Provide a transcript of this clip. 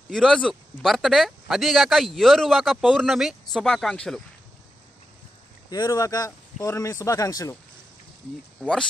ఈరోజు బర్త్డే, అదీగాక ఏరువాక పౌర్ణమి శుభాకాంక్షలు. ఏరువాక పౌర్ణమి శుభాకాంక్షలు. వర్ష.